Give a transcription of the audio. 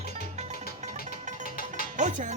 O chere.